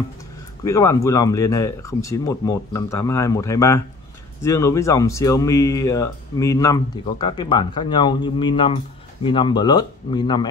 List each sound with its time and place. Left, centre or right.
0.7 s speech: centre